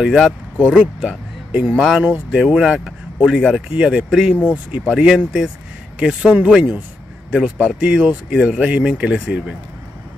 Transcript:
Corrupta en manos de una oligarquía de primos y parientes que son dueños de los partidos y del régimen que les sirven.